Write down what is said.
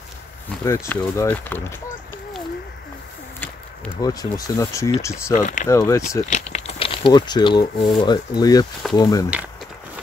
Breće od iPhona. E, hoćemo se načičit sad. Evo, već se počelo lijepo po meni.